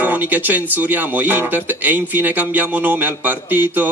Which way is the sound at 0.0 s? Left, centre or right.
Right.